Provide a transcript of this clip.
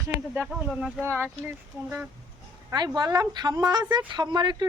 সঙ্গে তো দেখা হলো না, তো আসলে তোমরা, আমি বললাম ঠাম্মা আছে, ঠাম্মার একটু।